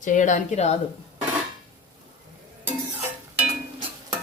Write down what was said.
చేయడానికి రాదు.